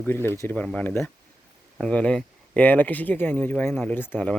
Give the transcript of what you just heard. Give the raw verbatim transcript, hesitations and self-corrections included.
ലഭിച്ചൊരു പറമ്പാണിത്. അതുപോലെ ഏലകൃഷിക്കൊക്കെ അനുയോജ്യമായ നല്ലൊരു സ്ഥലമാണ്.